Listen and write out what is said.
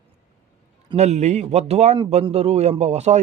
ನಲ್ಲಿ ವಧ್ವಾನ್ ಬಂದರು ಎಂಬ ಹೊಸ.